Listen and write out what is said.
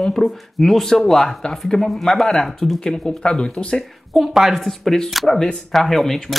Compro no celular, tá? Fica mais barato do que no computador. Então você compare esses preços para ver se está realmente mais